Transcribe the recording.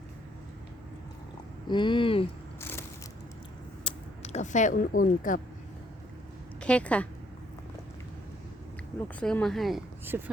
กาแฟอุ่นๆกับเค้กค่ะ ลูกซื้อมาให้